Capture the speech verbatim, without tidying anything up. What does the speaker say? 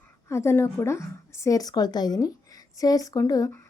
ಅದನ್ನು ಕೂಡ ಸೇರಿಸ್ಕೊಳ್ತಾ ಇದ್ದೀನಿ. ಸೇರಿಸ್ಕೊಂಡು.